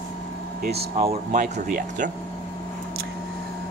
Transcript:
Is our microreactor.